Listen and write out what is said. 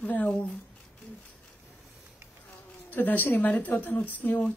ואהוב. תודה שלימדת אותנו צניעות.